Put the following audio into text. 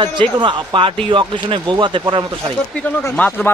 যে কোনো পার্টি অকেশনে বউ হাতে পরার মতো শাড়ি, মাত্র।